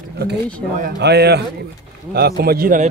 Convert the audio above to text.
Okay. Haya, kwa majina.